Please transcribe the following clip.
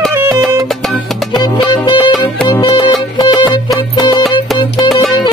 (no speech)